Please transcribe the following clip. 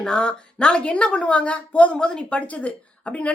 நாளைக்கு என்ன பண்ணுவாங்க? போகும்போது நீ படிச்சது அப்படின்னு.